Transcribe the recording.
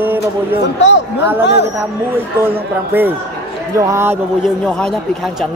បងប្អូនយើងឥឡូវនេះគេថា1-7យកហើយបងប្អូនយើងយកហើយណាពីខាងចន្ទ។